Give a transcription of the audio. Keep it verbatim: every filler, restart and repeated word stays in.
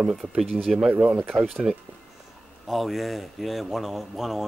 For pigeons here, mate, right on the coast, isn't it? Oh yeah, yeah. One one.